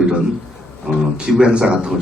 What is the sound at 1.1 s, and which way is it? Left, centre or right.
Speech, centre.